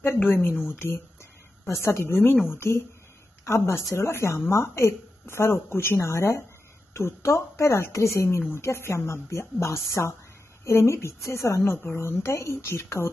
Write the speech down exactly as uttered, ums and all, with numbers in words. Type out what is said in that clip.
Per due minuti. Passati due minuti abbasserò la fiamma e farò cucinare tutto per altri sei minuti a fiamma bassa e le mie pizze saranno pronte in circa otto.